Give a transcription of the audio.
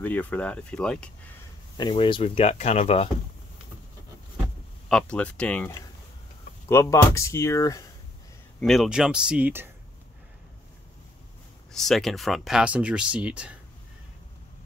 Video for that if you'd like. Anyways, we've got kind of a uplifting glove box here, middle jump seat, second front passenger seat.